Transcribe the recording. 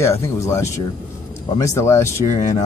I think it was last year. I missed it last year, and